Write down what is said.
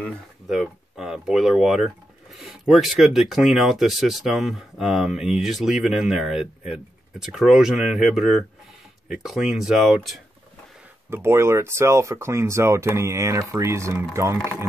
The boiler water works good to clean out the system, and you just leave it in there. It's a corrosion inhibitor. It cleans out the boiler itself. It cleans out any antifreeze and gunk in